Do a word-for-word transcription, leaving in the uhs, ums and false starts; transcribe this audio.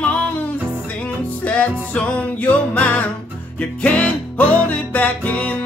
All of the things that's on your mind, you can't hold it back in.